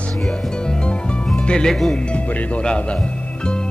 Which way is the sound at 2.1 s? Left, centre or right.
Left.